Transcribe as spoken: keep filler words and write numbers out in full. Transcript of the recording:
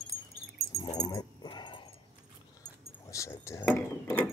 The moment. Wish I did.